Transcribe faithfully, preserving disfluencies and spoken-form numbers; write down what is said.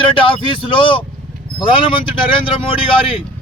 రెడ్డి ఆఫీసులో ప్రధానమంత్రి నరేంద్ర మోడీ గారి.